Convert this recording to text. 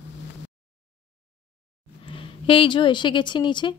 এই যে এসে গেছি নিচে।